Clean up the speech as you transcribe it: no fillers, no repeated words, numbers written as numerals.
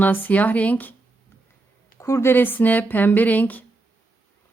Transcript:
Siyah renk, kurdelesine pembe renk.